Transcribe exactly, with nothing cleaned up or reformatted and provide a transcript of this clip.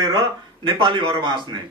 नेपाली भएर बाँच्ने।